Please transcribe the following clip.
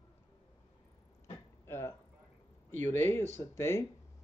Uraeus tem.